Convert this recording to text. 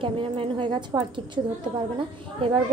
Cameraman হয়ে গেছে, আর কিচ্ছু ধরতে পারবে না। এবার।